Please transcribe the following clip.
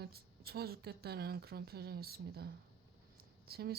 좋아 죽겠다는 그런 표정이었습니다. 재밌.